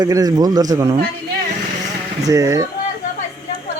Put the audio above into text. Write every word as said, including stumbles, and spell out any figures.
ভুল ধরছে কোনো যে।